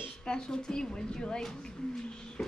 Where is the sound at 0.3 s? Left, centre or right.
Centre.